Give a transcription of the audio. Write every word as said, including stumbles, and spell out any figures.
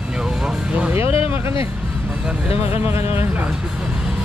Ya uang. Ya udah makan deh. Makan. Udah makan makan makan.